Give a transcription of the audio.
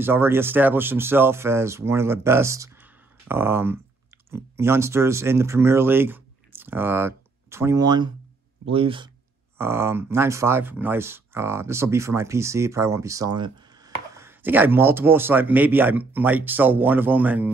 He's already established himself as one of the best youngsters in the Premier League. 21, I believe. 9.5, nice. This will be for my PC. Probably won't be selling it. I think I have multiple, so maybe I might sell one of them and